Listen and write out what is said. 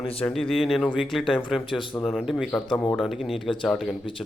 గమనించండి, ఇది నేను weekly time frame చేస్తున్నానండి, మీకు అర్థం అవ్వడానికి నీట్గా చార్ట్ కనిపించ.